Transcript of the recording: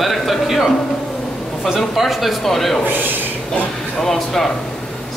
Galera que tá aqui, ó, tão fazendo parte da história aí, ó. Olha lá os caras.